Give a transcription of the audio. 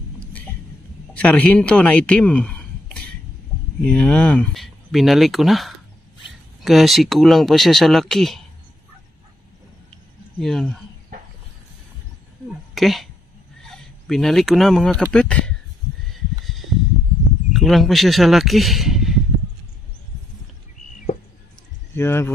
Sarhinto na itim. Yan. Binalik ko na. Kasi kulang pa siya sa laki. Yan. Okay. Binalik ko na mga kapit. Kulang pa siya sa laki. Yan.